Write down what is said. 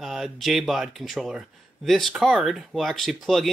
JBOD controller. This card will actually plug